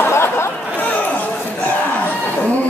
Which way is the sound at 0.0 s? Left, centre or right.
Left.